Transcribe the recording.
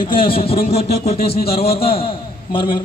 అయితే సుప్రీంకోర్టు కొట్టేసిన తర్వాత మనం.